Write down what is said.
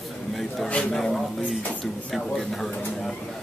Made their name in the league through people getting hurt. I mean,